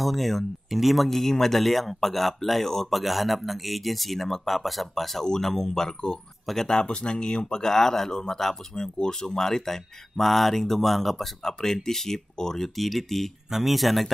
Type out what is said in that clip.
Ngayon, hindi magiging madali ang pag-a-apply o paghahanap ng agency na magpapasampa sa una mong barko. Pagkatapos ng iyong pag-aaral o matapos mo yung kursong maritime, maaaring dumaan ka pa sa apprenticeship or utility na minsan.